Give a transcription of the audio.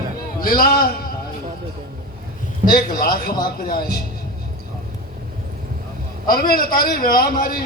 લીલા 1 લાખ વાપર્યા છે. અરવિંદ, તારી વેળા મારી.